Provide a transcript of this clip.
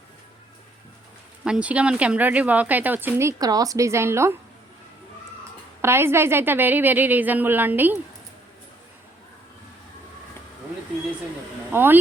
మంచిగా మనకి embroidery work అయితే వచ్చింది క్రాస్ డిజైన్లో. ప్రైస్ వైజ్ అయితే very very reasonable అండి. ఓన్లీ 3 డేస్ అని చెప్పిన. ఓన్లీ.